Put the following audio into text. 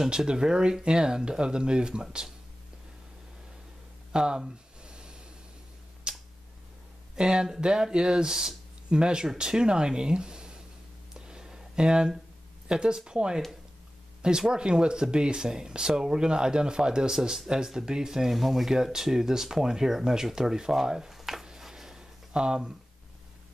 To the very end of the movement. And that is measure 290. And at this point, he's working with the B theme. So we're going to identify this as the B theme when we get to this point here at measure 35.